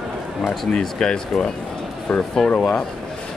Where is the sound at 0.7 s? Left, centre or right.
Left.